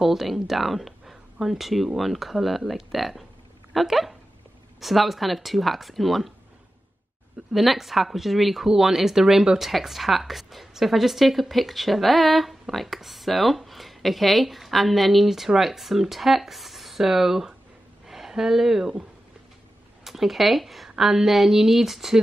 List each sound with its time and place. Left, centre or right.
0.0 s speech: centre
7.5 s speech: centre
20.1 s speech: centre